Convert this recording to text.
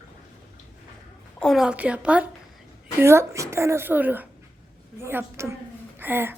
16 yapar. 160 tane soru yaptım. He.